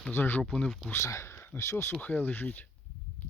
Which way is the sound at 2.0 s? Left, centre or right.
Left.